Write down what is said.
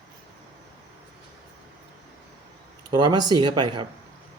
ร้อยมัด4เข้าไปครับ